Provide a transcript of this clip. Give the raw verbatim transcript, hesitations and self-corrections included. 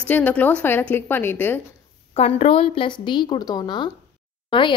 Next இந்த close ஃபைலை click பண்ணிவிட்டு control plus D கொடுத்தோன்னா.